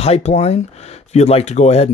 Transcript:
Pipeline. If you'd like to go ahead and